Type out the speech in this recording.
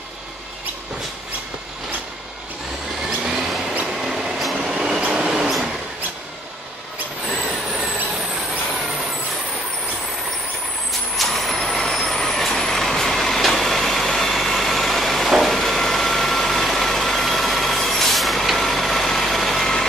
(no speech)